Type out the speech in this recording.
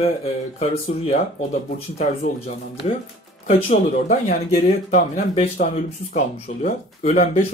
Ve karısı Rüya, o da Burçin Terzioğlu canlandırıyor. Kaçıyorlar oradan. Yani geriye tahminen 5 tane ölümsüz kalmış oluyor. Ölen 5